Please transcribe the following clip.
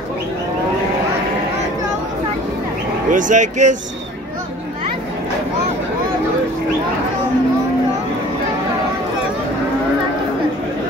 18.